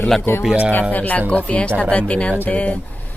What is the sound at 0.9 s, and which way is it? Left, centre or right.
Speech, left.